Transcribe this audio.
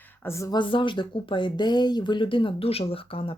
У вас завжди купа ідей, ви людина дуже легка на